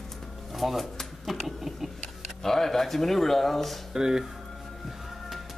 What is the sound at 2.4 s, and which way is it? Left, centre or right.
Speech, centre.